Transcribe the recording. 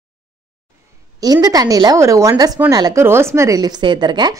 இந்த தண்ணியில் ஒரு 1.5 ஸ்பூன் அளவுக்கு ரோஸ்மேரி லீஃப் சேர்த்துருக்கேன்.